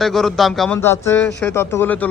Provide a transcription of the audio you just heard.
গরুর দাম কেমন যাচ্ছে সেই তথ্যগুলো।